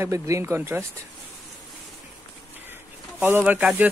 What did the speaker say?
থাকবে green contrast, all over কাজ জুড়ে।